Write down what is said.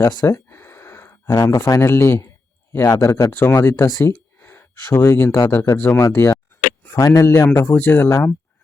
আছে। আর আমরা ফাইনালি এই আধার কার্ড জমা দিতেছি, সবাই কিন্তু আধার কার্ড জমা দিয়া ফাইনালি আমরা পৌঁছে গেলাম।